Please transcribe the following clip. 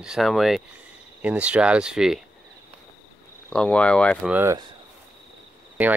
Somewhere in the stratosphere. Long way away from Earth. Anyway.